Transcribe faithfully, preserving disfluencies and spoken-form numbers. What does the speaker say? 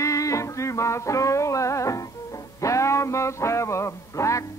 To my soul that gal must have a black.